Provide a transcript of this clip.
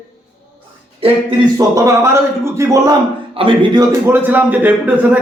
3100। তবে আবারও এটুকু কি বললাম, আমি ভিডিওতেই বলেছিলাম যে ডেপুটেশনে।